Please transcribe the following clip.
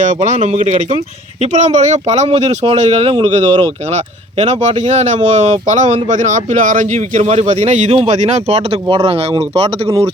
பழம் நம்மக்கிட்ட கிடைக்கும். இப்போலாம் பார்த்தீங்கன்னா பழமுதிர் சோலைகள் உங்களுக்கு இது வரும், ஓகேங்களா. ஏன்னா பார்த்தீங்கன்னா நம்ம பழம் வந்து பார்த்தீங்கன்னா ஆப்பிள் ஆரஞ்சு விற்கிற மாதிரி பார்த்தீங்கன்னா இதுவும் பார்த்தீங்கன்னா தோட்டத்துக்கு போடுறாங்க. உங்களுக்கு தோட்டத்துக்கு 100.